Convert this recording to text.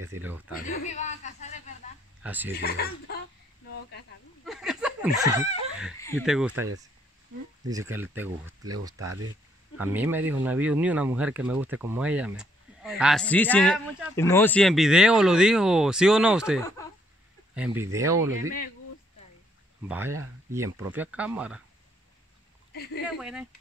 Que sí le gusta. Yo me iban a casar, de verdad. Así dijo. No, casar. ¿Y te gusta, Jessy? Dice que le gusta. Dice. A mí me dijo, no ha habido ni una mujer que me guste como ella. Me. Ah, sí, sí. No, sí, en video lo dijo. ¿Sí o no usted? En video lo dijo. Me gusta. Vaya, y en propia cámara. Qué buena.